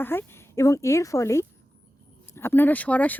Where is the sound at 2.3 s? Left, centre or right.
Left.